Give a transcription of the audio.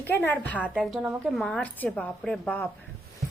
Chicken আর ভাত। একজন আমাকে মারছে, বাপরে বাপ।